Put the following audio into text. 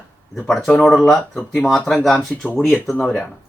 ഇത് പടച്ചവനോടുള്ള തൃപ്തി മാത്രം കാംക്ഷിച്ചോടിയെത്തുന്നവരാണ്.